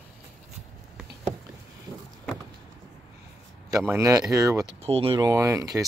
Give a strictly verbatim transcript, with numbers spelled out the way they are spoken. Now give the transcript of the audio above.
Got my net here with the pool noodle on it in case